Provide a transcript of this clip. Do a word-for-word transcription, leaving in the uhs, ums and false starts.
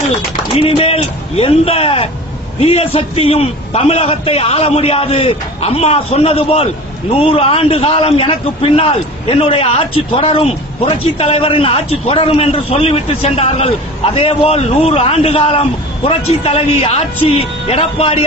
இனிமேல் எந்த தீய சக்தியும் தமிழகத்தை ஆள முடியாது. அம்மா சொன்னது போல் நூறு ஆண்டு காலம் எனக்கு பின்னால் என்னுடைய ஆட்சி தொடரும், புரட்சி தலைவரின் ஆட்சி தொடரும் என்று சொல்லிவிட்டு சென்றார்கள். அதேபோல் நூறு ஆண்டு காலம் புரட்சி தலைவி ஆட்சி எடப்பாடி.